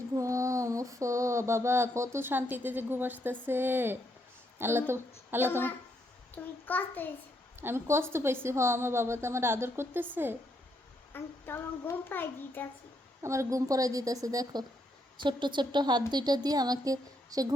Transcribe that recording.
ঘুম, উফ বাবা, কত শান্তিতে যে ঘুম আসতেছে। আল্লাহ তো, আল্লাহ তো। তুমি কষ্ট। আমি কষ্ট পাইছি হ, আমার বাবা তো আমার আদর করতেছে। আমি তোমার ঘুম পাই দিতেছি। আমার ঘুম পড়াই দিতেছে। দেখো, ছোট্ট ছোট্ট হাত দুইটা দিয়ে আমাকে সে।